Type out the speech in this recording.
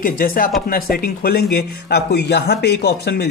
जैसे आप अपना सेटिंग खोलेंगे आपको यहाँ पे एक ऑप्शन मिल